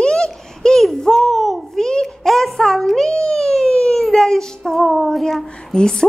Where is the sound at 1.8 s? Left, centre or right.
Centre.